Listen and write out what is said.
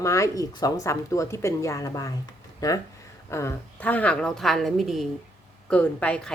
ไม้อีก2-3ตัวที่เป็นยาระบายนะ ถ้าหากเราทานอะไรไม่ดีเกินไปไข